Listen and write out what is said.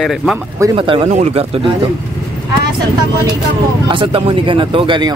Ma'am, pwede matanong, anong lugar to dito? Santa Monica po. Ah, Santa Monica na to. Galing.